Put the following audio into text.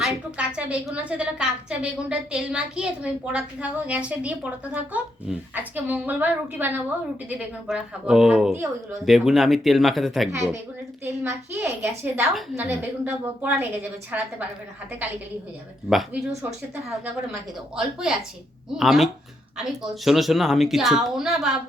আর একটু কাঁচা বেগুন আছে, তাহলে কাঁচা বেগুনটা তেল মাখিয়ে তুমি পোড়াতে থাকো, গ্যাসে দিয়ে পোড়াতে থাকো। আজকে মঙ্গলবার রুটি বানাবো, রুটি দিয়ে বেগুন পোড়া খাবো। ও, ভাত দিয়ে ওইগুলো খাবো। বেগুনে আমি তেল মাখাতে থাকবো। হ্যাঁ, বেগুন একটু তেল মাখিয়ে গ্যাসে দাও, নাহলে বেগুনটা পোড়া লেগে যাবে, ছাড়াতে পারবে না, হাতে কালি কালি হয়ে যাবে। বাহ। তুমি একটু সর্ষের তেল হালকা করে মাখিয়ে দাও, অল্পই আছে। দাও, আমি করছি। শোনো শোনো, আমি কিছু যাও না বাবু।